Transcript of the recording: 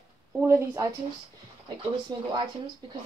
All of these items, like all the Smiggle items, because